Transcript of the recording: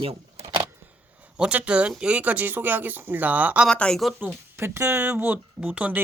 어쨌든 여기까지 소개하겠습니다. 아, 맞다. 이것도 배틀봇 모터인데.